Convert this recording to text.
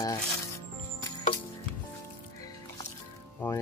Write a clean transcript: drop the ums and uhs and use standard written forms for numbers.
Mao.